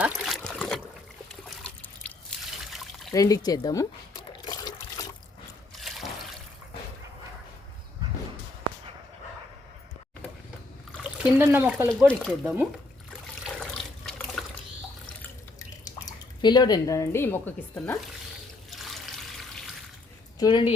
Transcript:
రెండు ఇచ్చేద్దాము. కిందన్న మొక్కలకు కూడా ఇచ్చేద్దాము. ఫిలోడెండ్రాన్ అండి ఈ మొక్కకి ఇస్తున్నా. చూడండి.